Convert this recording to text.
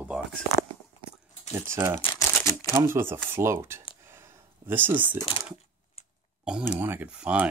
Box. It comes with a float. This is the only one I could find.